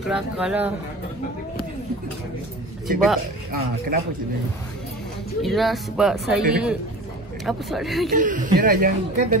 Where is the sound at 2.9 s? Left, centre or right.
Centre.